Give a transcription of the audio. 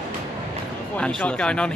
What you got going on